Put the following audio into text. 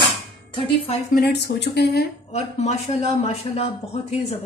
35 minutes हो चुके हैं और माशाल्लाह माशाल्लाह बहुत ही।